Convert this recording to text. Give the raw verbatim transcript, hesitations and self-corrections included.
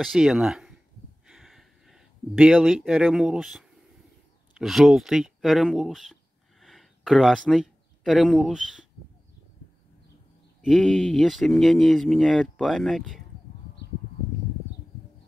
Посеяно белый эремурус, желтый эремурус, красный эремурус. И, если мне не изменяет память,